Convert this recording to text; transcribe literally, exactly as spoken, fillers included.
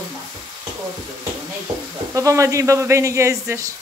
Olmaz. Doğru söylüyor. Ne işimiz var? Babama diyeyim, baba beni gezdir.